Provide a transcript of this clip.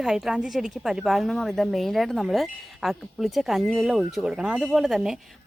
Hydrangea ചെടിക്ക് പരിപാലനം എന്ന് പറയുന്നത് മെയിനായിട്ട് നമ്മൾ പുളിച്ച കഞ്ഞിവെള്ളം ഒഴിച്ചു കൊടുക്കണം. അതുപോലെ തന്നെ